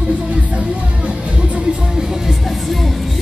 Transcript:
Autorisant les savoirs, autorisant les protestations.